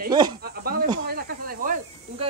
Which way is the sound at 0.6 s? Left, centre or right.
Right.